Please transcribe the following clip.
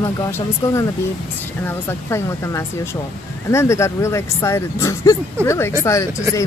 My gosh, I was going on the beach and I was like playing with them as usual. And then they got really excited, really excited to see.